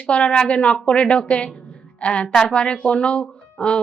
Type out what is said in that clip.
করার আগে নক করে ঢোকে। তারপরে কোনো